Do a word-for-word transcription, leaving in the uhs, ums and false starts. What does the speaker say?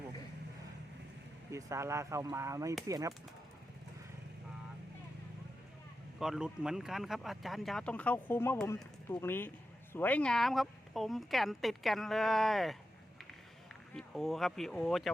พี่ซาลาเข้ามาไม่เปลี่ยนครับ ก็หลุดเหมือนกันครับ อาจารย์ยาวต้องเข้าคุมครับผมลูกนี้สวยงามครับ ผมแก่นติดแก่นเลย พี่โอครับพี่โอจะ